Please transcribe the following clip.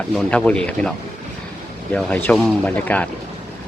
นนทบุรีครับพี่น้อง เดี๋ยวให้ชมบรรยากาศ